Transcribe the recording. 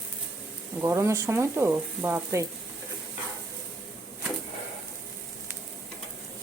গরমের সময় তো বাপরে।